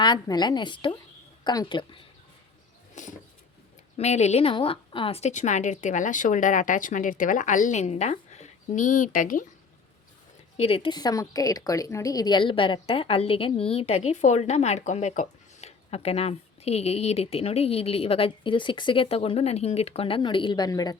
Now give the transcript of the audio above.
ಆದಮೇಲೆ ನೆಕ್ಸ್ಟು ಕಂಕ್ಳು ಮೇಲಿಲ್ಲಿ ನಾವು ಸ್ಟಿಚ್ ಮಾಡಿರ್ತೀವಲ್ಲ, ಶೋಲ್ಡರ್ ಅಟ್ಯಾಚ್ ಮಾಡಿರ್ತೀವಲ್ಲ, ಅಲ್ಲಿಂದ ನೀಟಾಗಿ ಈ ರೀತಿ ಸಮಕ್ಕೆ ಇಟ್ಕೊಳ್ಳಿ. ನೋಡಿ, ಇದು ಎಲ್ಲಿ ಬರುತ್ತೆ ಅಲ್ಲಿಗೆ ನೀಟಾಗಿ ಫೋಲ್ಡ್ನ ಮಾಡ್ಕೊಬೇಕು, ಓಕೆನಾ? ಹೀಗೆ ಈ ರೀತಿ ನೋಡಿ. ಈಗಲಿ ಇವಾಗ ಇದು 6ಗೆ ತೊಗೊಂಡು ನಾನು ಹಿಂಗೆ ಇಟ್ಕೊಂಡಾಗ ನೋಡಿ ಇಲ್ಲಿ ಬಂದುಬಿಡತ್ತೆ.